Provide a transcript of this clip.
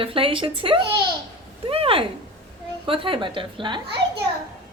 Butterfly এসেছে? তাই? কোথায় বাটারফ্লাই?